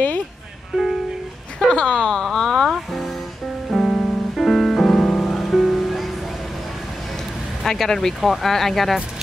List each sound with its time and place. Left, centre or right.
1.7 s speech: centre
2.2 s a sound: centre
3.7 s music: centre
7.6 s speech: centre